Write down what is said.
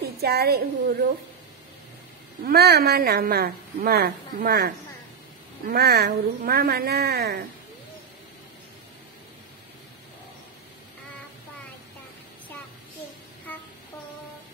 Dicari huruf ma mana? Ma, ma, ma. Ma, huruf ma mana?